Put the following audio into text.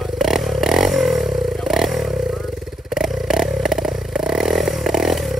Got one first.